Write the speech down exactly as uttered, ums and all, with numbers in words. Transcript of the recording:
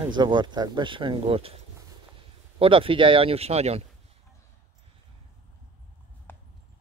Megzavarták Besvengolt. Odafigyelj, anyus, nagyon!